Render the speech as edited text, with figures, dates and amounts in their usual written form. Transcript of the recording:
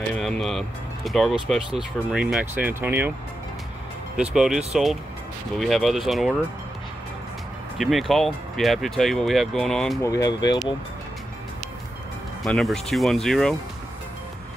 I'm the Dargel specialist for MarineMax San Antonio. This boat is sold, but we have others on order. Give me a call. Be happy to tell you what we have going on, what we have available. My number is 210.